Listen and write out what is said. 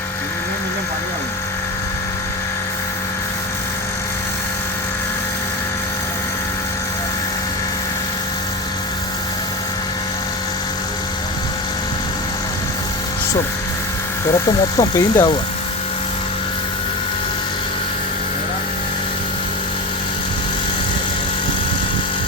പിന്നെ പിന്നെ പണിയാവും. പുറത്ത് മൊത്തം പെയിന്റ് ആവുക.